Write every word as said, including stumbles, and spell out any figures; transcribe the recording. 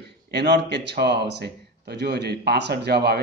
એનો અર્થ કે છ આવશે. તો જુઓ જોઈએ, પાસઠ જવાબ આવે.